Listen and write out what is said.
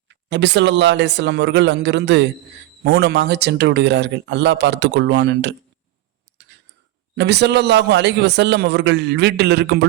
நபி ஸல்லல்லாஹு அலைஹி வஸல்லம் அவர்கள் அங்கிருந்து மௌனமாக சென்று விடுகிறார்கள், அல்லாஹ் பார்த்து கொள்வான் என்று. நபி ஸல்லல்லாஹு அலைஹி வஸல்லம் அவர்கள் வீட்டில் இருக்கும்.